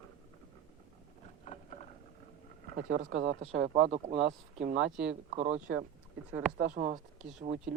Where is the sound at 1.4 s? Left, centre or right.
Left.